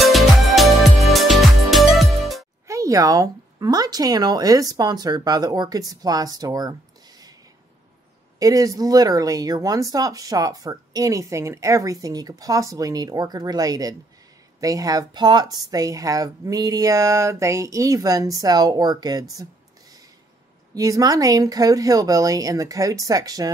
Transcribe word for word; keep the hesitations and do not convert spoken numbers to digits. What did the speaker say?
Hey y'all, my channel is sponsored by the Orchid Supply Store. It is literally your one-stop shop for anything and everything you could possibly need orchid related. They have pots, they have media, they even sell orchids. Use my name, Code Hillbilly, in the code section.